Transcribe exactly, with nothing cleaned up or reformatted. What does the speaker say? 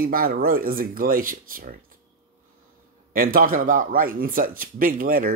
He might have wrote is in Galatians, right? And talking about writing such big letters.